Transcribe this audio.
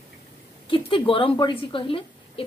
କେତେ ଗରମ ପଡ଼ିଛି କହିଲେ।